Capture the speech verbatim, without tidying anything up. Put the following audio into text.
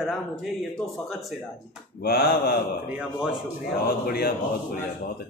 मुझे ये तो फ़कत सिराज है। वाह वाह वाह, शुक्रिया, बहुत शुक्रिया, बहुत बढ़िया, बहुत बढ़िया, बहुत।